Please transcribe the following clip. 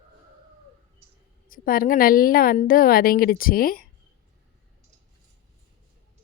So பாருங்கள், நல்லா வந்து வதங்கிடுச்சு.